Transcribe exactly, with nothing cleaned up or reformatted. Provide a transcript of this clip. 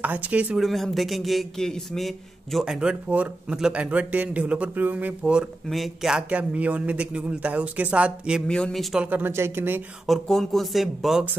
आज के इस वीडियो में हम देखेंगे कि इसमें जो एंड्रॉयड फोर मतलब Android ten developer preview में फोर में क्या क्या मी वन में देखने को मिलता है, उसके साथ ये मी वन में इंस्टॉल करना चाहिए कि नहीं और कौन कौन से बग्स।